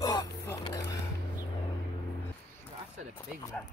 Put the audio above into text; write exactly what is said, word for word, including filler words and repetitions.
Oh, fuck. I said a big one.